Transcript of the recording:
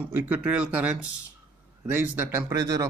Equatorial currents raise the temperature of